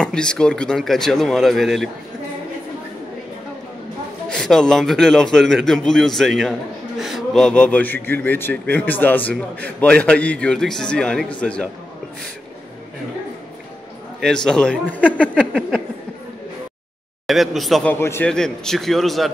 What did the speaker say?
Biz korkudan kaçalım, ara verelim. Allah'ım, böyle lafları nereden buluyorsun sen ya? Baba baba, şu gülmeyi çekmemiz lazım. Bayağı iyi gördük sizi yani kısaca. El sallayın. Evet Mustafa Koçerdin, çıkıyoruz artık.